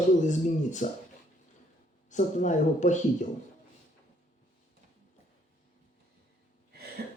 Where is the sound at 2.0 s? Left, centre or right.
Left.